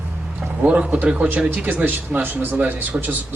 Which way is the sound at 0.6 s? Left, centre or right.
Right.